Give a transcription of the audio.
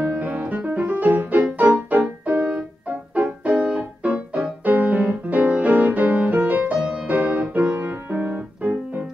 (no speech)